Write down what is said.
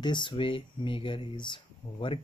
This way Megger is working.